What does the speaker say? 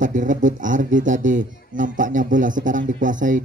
Direbut Ardi tadi, nampaknya bola sekarang dikuasai.